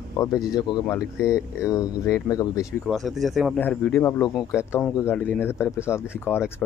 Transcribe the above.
और बेझिझक होकर मालिक से रेट में कमी बेशी भी करवा सकते हैं। जैसे मैं अपने हर वीडियो में आप लोगों को कहता हूँ कि गाड़ी लेने से पहले अपने साथ किसी कार एक्सपर्ट।